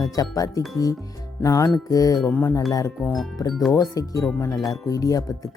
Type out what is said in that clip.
சப்பாத்திக்கு, நானுக்கு ரொம்ப நல்லாயிருக்கும். அப்புறம் தோசைக்கு ரொம்ப நல்லாயிருக்கும், இடியாப்பத்துக்கு.